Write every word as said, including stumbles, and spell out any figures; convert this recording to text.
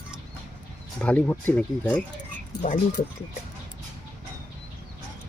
বালি ভর্তি নাকি গায়ে? বালি ভর্তি।